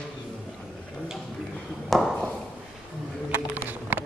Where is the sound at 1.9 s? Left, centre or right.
Centre.